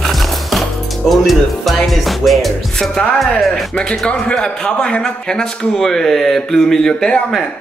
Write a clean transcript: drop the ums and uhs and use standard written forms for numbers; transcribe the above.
Only the finest wares. Så man kan godt høre, at Papa han er sgu blevet milliardær, mand.